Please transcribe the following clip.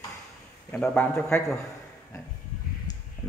Em đã bán cho khách rồi. Đấy.